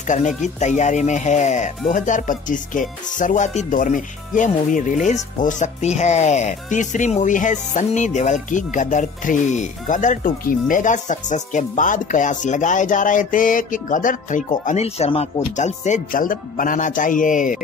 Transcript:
करने की तैयारी में है। 2025 के शुरुआती दौर में ये मूवी रिलीज हो सकती है। तीसरी मूवी है सन्नी देओल की गदर 3। गदर 2 की मेगा सक्सेस के बाद कयास लगाए जा रहे थे कि गदर 3 को अनिल शर्मा को जल्द से जल्द बनाना चाहिए।